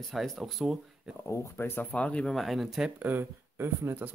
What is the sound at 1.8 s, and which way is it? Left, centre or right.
Speech, left.